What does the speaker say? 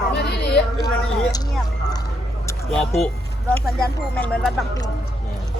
แม่นอีหลี เงียบ รอผู้ รอสัญญาณผู้แม่นเหมือนวัดบางปิง แม่น